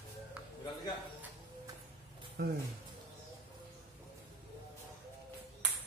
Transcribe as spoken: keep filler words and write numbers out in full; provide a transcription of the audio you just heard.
Sembilan tiga. Hmm.